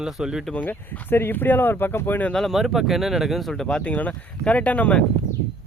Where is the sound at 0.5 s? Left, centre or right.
Left.